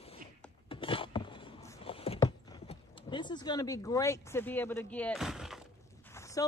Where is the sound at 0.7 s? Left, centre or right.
Centre.